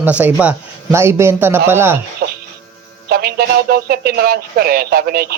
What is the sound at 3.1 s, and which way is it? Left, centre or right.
Speech, right.